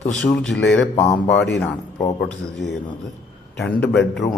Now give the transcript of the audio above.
തൃശ്ശൂർ ജില്ലയിലെ പാമ്പാടിയിലാണ് പ്രോപ്പർട്ടി സ്ഥിതി ചെയ്യുന്നത്. 2 ബെഡ്റൂം.